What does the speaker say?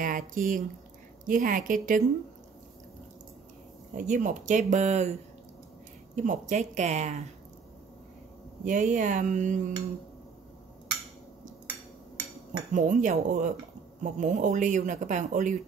Gà chiên với hai cái trứng, với một trái bơ, với một trái cà, với một muỗng dầu, một muỗng ô liu nè các bạn, ô liu.